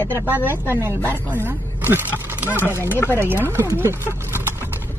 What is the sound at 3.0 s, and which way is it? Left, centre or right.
Speech, left.